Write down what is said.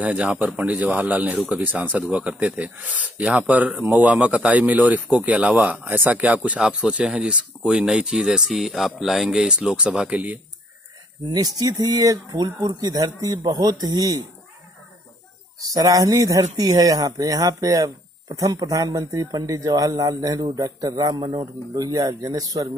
हैं जहां पर पंडित जवाहरलाल नेहरू कभी सांसद हुआ करते थे। यहां पर मऊआमा कताई मिल और इफ्को के अलावा ऐसा क्या कुछ आप सोचे हैं जिस कोई नई चीज ऐसी आप लाएंगे इस लोकसभा के लिए? निश्चित ही एक फूलपुर की धरती बहुत ही सराहनीय धरती है। यहाँ पे प्रथम प्रधानमंत्री पंडित जवाहरलाल नेहरू, डॉक्टर राम मनोहर लोहिया, जनेश्वर।